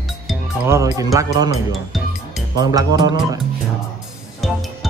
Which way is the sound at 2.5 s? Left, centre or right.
Centre.